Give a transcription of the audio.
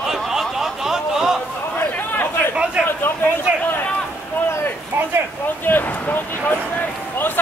左左左左，望住望住望住望住望住望住佢。